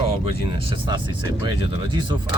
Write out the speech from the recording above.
Koło godziny 16 sobie pojedzie do rodziców.